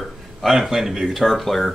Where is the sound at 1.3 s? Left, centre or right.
Centre.